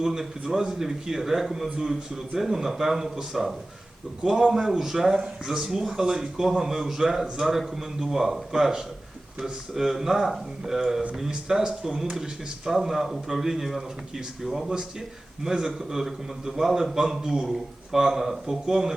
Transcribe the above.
Підрозділів, які рекомендують цю людину на певну посаду. Кого ми вже заслухали і кого ми вже зарекомендували? Перше, на Міністерство внутрішніх справ, на управління Івано-Франківської області ми зарекомендували Бандуру, пана полковника.